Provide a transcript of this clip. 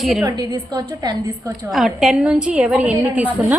20 తీసుకోవచ్చు, 10 తీసుకోవచ్చు. 10 నుంచి ఎవరు ఎన్ని తీసుకున్నా.